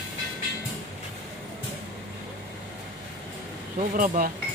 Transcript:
Super అబ్బా.